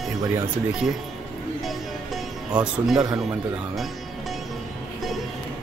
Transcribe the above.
एक बार यहाँ से देखिए, बहुत सुंदर हनुमंत धाम है।